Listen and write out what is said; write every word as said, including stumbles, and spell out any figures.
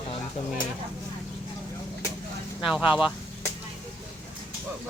หอมก็มี เน่าข้าวปะ